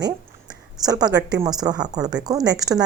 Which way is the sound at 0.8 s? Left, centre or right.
Centre.